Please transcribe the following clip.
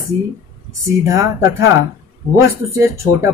सीधा तथा वस्तु से छोटा।